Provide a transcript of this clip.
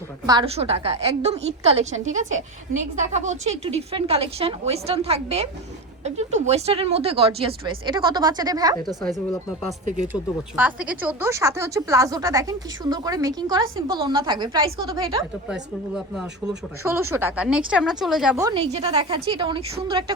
1200 টাকা, একদম ঈদ কালেকশন, ঠিক আছে? নেক্সট দেখাবো হচ্ছে একটু different collection, western থাকবে, একটু একটু ওয়েস্টার্নের মধ্যে গর্জিয়াস ড্রেস। এটা কত বাচ্চাদের ভাইয়া? এটা সাইজ হবে আপনার 5 থেকে 14 বছর। 5 থেকে 14। সাথে হচ্ছে প্লাজোটা দেখেন কি সুন্দর করে মেকিং করা, সিম্পল ওড়না থাকবে। প্রাইস কত ভাই এটা? এটা প্রাইস পড়বে আপনার 1600 টাকা। 1600 টাকা। নেক্সট আমরা চলে যাব, নেক্সট যেটা দেখাচ্ছি এটা অনেক সুন্দর একটা।